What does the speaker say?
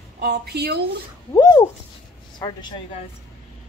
All peeled. Woo! It's hard to show you guys.